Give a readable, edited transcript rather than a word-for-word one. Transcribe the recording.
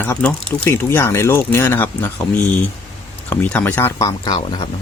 นะครับเนาะทุกสิ่งทุกอย่างในโลกเนี้ยนะครับนะเขามีธรรมชาติความเก่านะครับ